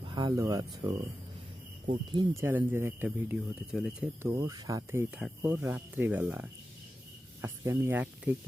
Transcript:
ভালো আছো। কঠিন চ্যালেঞ্জের একটা ভিডিও হতে চলেছে, তো সাথেই থাকো। রাত্রিবেলা আজকে আমি 1 থেকে